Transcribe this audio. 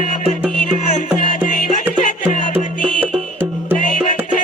छत्रपती आमचं दैवत छत्रपती, दैवत.